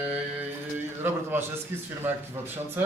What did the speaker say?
Robert Tomaszewski z firmy Active 2000.